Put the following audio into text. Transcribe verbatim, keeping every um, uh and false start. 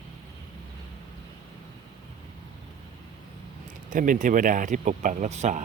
ท่านเป็นเทวดาที่ปกปักรักษา